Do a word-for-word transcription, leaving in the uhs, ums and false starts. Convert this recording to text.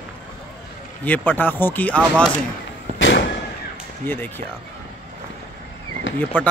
ये पटाखों की आवाज़ें, ये देखिए आप, ये पटा।